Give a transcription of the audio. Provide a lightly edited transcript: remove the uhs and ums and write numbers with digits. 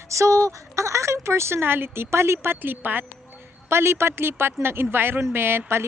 So, ang aking personality, palipat-lipat. Palipat-lipat ng environment,